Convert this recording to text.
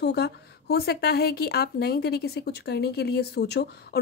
होगा। हो सकता है कि आप नई तरीके से कुछ करने के लिए सोचो और।